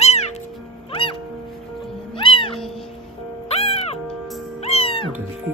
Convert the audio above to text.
やめて。